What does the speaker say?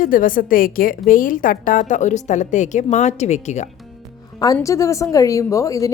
ദിവസത്തേക്ക് വെയിൽ തട്ടാത്ത ഒരു സ്ഥലത്തേക്ക് മാറ്റി വെക്കുക. 5 ദിവസം കഴിയുമ്പോൾ ഇതിനെ